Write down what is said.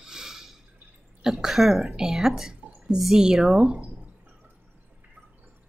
Occur at 0.